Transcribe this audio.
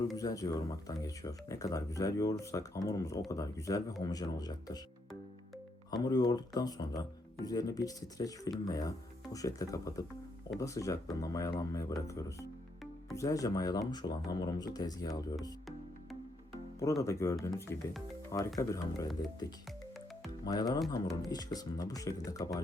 Güzelce yoğurmaktan geçiyor. Ne kadar güzel yoğurursak hamurumuz o kadar güzel ve homojen olacaktır. Hamuru yoğurduktan sonra üzerine bir streç film veya poşetle kapatıp oda sıcaklığında mayalanmaya bırakıyoruz. Güzelce mayalanmış olan hamurumuzu tezgaha alıyoruz. Burada da gördüğünüz gibi harika bir hamur elde ettik. Mayalanan hamurun iç kısmında bu şekilde kabarcık.